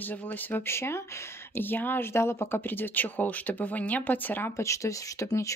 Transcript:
Пользовалась вообще. Я ждала, пока придет чехол, чтобы его не поцарапать, чтобы ничего.